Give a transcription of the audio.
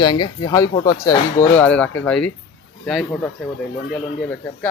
जाएंगे, यहाँ भी फोटो अच्छी आएगी। गोरे आ रहे राकेश भाई भी, यहाँ भी फोटो अच्छे वो देख, लोंडिया लोंडिया बैठे। अब क्या।